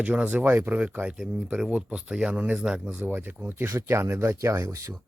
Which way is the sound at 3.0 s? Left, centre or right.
Right.